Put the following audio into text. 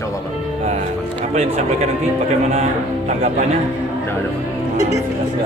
Nah, apa yang disampaikan nanti, bagaimana tanggapannya? Tidak ada, Pak. Nah, sudah siap.